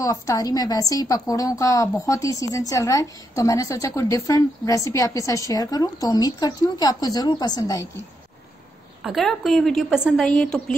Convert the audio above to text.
अफ्तारी में वैसे ही पकौड़ों का बहुत ही सीज़न चल रहा है, तो मैंने सोचा कोई डिफरेंट रेसिपी आपके साथ शेयर करूं। तो उम्मीद करती हूँ कि आपको ज़रूर पसंद आएगी। अगर आपको ये वीडियो पसंद आई है तो प्लीज़।